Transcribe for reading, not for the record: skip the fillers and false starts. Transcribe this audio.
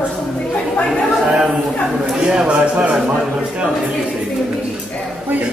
Yeah, well, I thought I might have down here, you see.